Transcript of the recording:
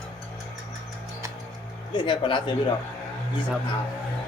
เรื่องแค่ปลาร้าเสืออยู่ดอก25